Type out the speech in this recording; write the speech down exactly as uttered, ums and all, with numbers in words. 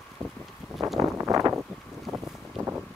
(no speech)